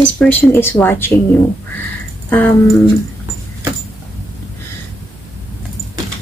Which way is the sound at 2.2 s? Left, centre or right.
Centre.